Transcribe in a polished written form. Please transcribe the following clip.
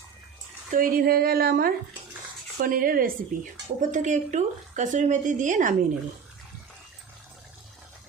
তৈরি হয়ে গেল আমার পনিরের রেসিপি। উপর থেকে একটু কাসুরি মেথি দিয়ে নামিয়ে নেব।